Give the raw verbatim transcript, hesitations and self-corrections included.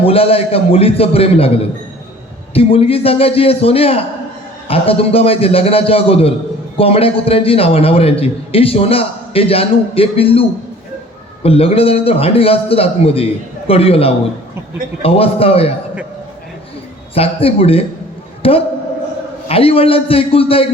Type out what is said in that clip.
मुलाला एका मुलीचं प्रेम लागलं. ती मुलगी सांगायची, "ए सोन्या." आता तुमका माहिती आहे, लग्नाच्या अगोदर कोंबड्या कुत्र्यांची नावं नवऱ्यांची, ए सोना, ए जानू, ए पिल्लू. पण लग्न झाल्यानंतर भांडी घासतात आतमध्ये कडयो लावून. अवस्था होया. सांगते पुढे. तर आई वडिलांचं एकुलता एक.